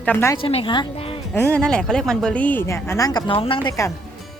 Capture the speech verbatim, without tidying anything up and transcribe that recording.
จำได้ใช่ไหมคะ ได้ เออ นั่นแหละเขาเรียกมันเบอร์รี่เนี่ยอ่ะนั่งกับน้องนั่งด้วยกัน